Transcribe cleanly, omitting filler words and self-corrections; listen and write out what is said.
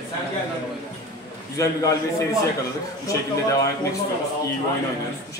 Güzel bir galibiyet serisi yakaladık. Bu şekilde devam etmek istiyoruz. İyi bir oyun oynuyoruz. Bu